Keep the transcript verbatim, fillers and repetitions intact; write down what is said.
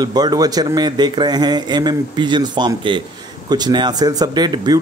Bird watcher में देख रहे हैं M M pigeons farm के कुछ नया sales update.